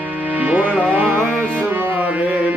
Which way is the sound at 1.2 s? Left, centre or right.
Centre.